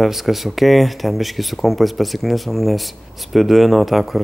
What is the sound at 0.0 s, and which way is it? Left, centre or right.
Speech, centre.